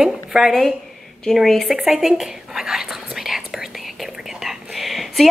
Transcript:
Friday, January 6th, I think. Oh my God, it's almost my dad's birthday. I can't forget that.